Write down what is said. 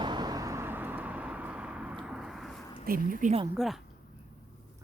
เต็มอยู่พี่น้องด้วยล่ะ